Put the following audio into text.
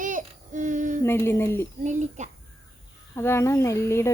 നെല്ലി നെല്ലിക്ക. അതാണ് നെല്ലിയുടെ.